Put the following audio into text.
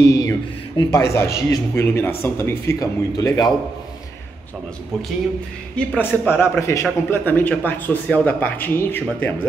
Um paisagismo com iluminação também fica muito legal. Só mais um pouquinho. E para separar, para fechar completamente a parte social da parte íntima, temos